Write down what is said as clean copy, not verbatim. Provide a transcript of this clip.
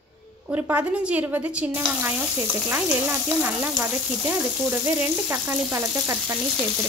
ஒரு 15-20 சின்ன வெங்காயம் சேர்த்துக்கலாம். இது எல்லாத்தையும் நல்லா வதக்கிட்டு அது கூடவே 2 தக்காளி பழத்தை கட் பண்ணி சேர்த்துருக்கேன்.